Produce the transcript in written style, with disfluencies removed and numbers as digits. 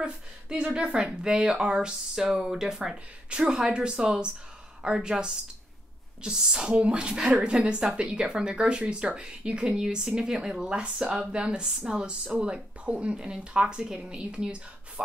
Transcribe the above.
If these are different. They are so different. True hydrosols are just so much better than the stuff that you get from the grocery store. You can use significantly less of them. The smell is so like potent and intoxicating that you can use far